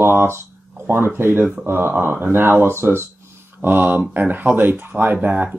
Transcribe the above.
Loss, quantitative analysis, and how they tie back